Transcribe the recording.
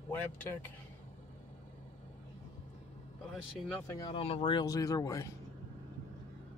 Wabtec. But I see nothing out on the rails either way.